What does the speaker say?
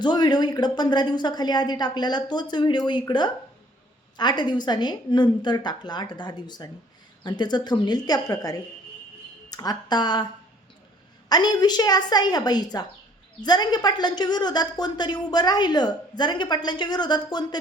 जो व्हिडिओ इकडं 15 दिवसाखाली आधी टाकलेला तोच व्हिडिओ इकडं 8 दिवसाने नंतर टाकला, 8-10 दिवसांनी, आणि त्याचं थंबनेल त्या प्रकारे. आत्ता आणि विषय असा आहे ह्या बाईचा, जरांगे पाटलांच्या विरोधात कोणतरी उभं राहिलं, जरांगे पाटलांच्या विरोधात कोणतरी.